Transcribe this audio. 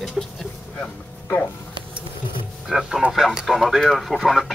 15. 13 och 15 och det är fortfarande.